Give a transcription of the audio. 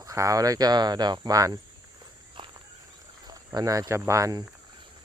ขาวแล้วก็ดอกบาน ก็น่าจะบาน